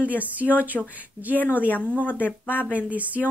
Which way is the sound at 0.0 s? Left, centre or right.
Right.